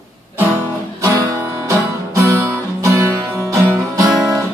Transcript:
(no speech)